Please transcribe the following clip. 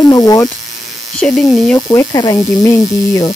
Know what shading ni hiyo kuweka rangi mingi hiyo.